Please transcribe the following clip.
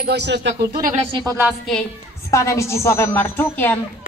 Ośrodka Kultury w Leśnej Podlaskiej, z panem Zdzisławem Marczukiem.